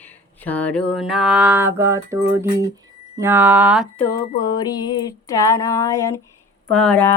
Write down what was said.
শরণাগত নাথ পরিত্রাণায়ন।